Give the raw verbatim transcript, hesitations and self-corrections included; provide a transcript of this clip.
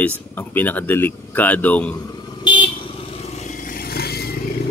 Ang pinakadelikadong.